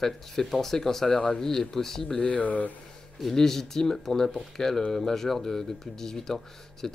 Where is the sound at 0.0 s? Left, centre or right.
Centre.